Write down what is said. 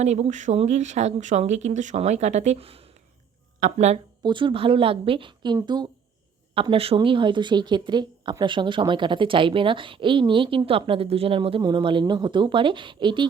এবং সঙ্গীর সঙ্গে কিন্তু সময় কাটাতে আপনার প্রচুর ভালো লাগবে, কিন্তু আপনার সঙ্গী হয়তো সেই ক্ষেত্রে আপনার সঙ্গে সময় কাটাতে চাইবে না। এই নিয়ে কিন্তু আপনাদের দুজনের মধ্যে মনোমালিন্য হতেও পারে। এটি।